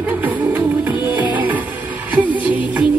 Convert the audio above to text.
的蝴蝶，身躯。